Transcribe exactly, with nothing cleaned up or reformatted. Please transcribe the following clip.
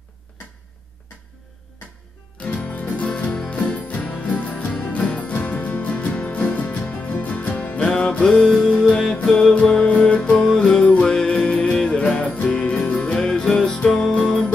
Now blue ain't the word for the way that I feel. There's a storm.